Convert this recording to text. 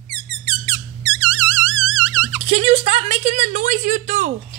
Can you stop making the noise you do?